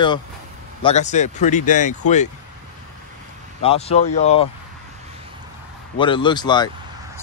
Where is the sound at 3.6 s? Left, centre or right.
Centre.